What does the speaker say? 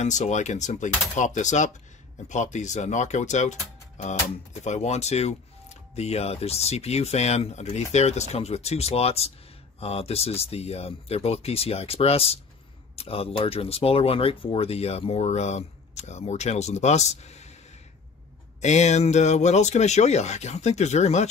So I can simply pop this up and pop these knockouts out if I want to. There's the CPU fan underneath there. This comes with two slots. This is they're both PCI Express, the larger and the smaller one, right, for the more channels in the bus. And what else can I show you? I don't think there's very much.